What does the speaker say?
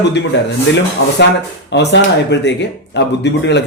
ബുദ്ധിമുട്ടായിരുന്നു. എന്തെങ്കിലും അവസാനമായപ്പോഴത്തേക്ക് ആ ബുദ്ധിമുട്ടുകളൊക്കെ.